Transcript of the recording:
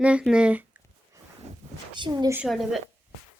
Ne ne. Şimdi şöyle bir.